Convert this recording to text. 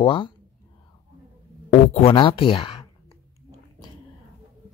Ũkuona atĩa?